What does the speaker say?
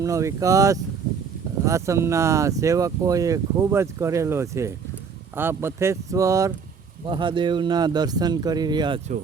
વિકાસ આશ્રમના સેવકોએ ખૂબ જ કરેલો છે. આ બથેશ્વર મહાદેવના દર્શન કરી રહ્યા છો.